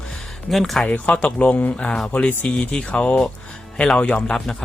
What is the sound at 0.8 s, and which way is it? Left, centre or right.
Speech, left.